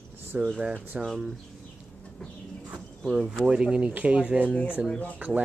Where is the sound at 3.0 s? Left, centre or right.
Centre.